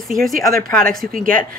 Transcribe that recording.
See, here's the other products you can get.